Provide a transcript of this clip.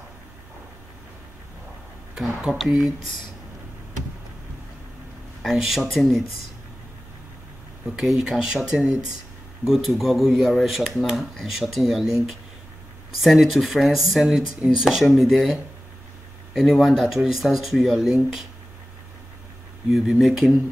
You can copy it and shorten it. Okay, you can shorten it. Go to Google URL Shortener and shorten your link. Send it to friends, send it in social media. Anyone that registers through your link, you'll be making